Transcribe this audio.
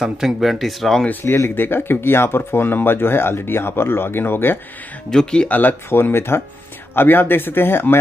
Something went is wrong इसलिए लिख देगा क्योंकि यहाँ पर फ़ोन नंबर जो है ऑलरेडी यहाँ पर लॉगिन हो गया, जो कि अलग फ़ोन में था। अब यहाँ आप देख सकते हैं मैं।